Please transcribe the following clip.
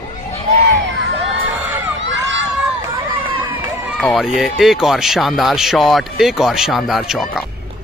और ये एक और शानदार शॉट, एक और शानदार चौका।